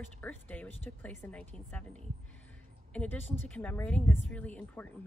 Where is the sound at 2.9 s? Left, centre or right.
Centre.